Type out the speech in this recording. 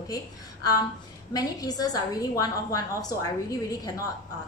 Okay, many pieces are really one off, one off, so I really, really cannot.